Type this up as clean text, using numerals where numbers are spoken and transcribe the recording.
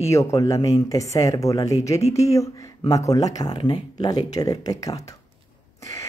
Io con la mente servo la legge di Dio, ma con la carne la legge del peccato.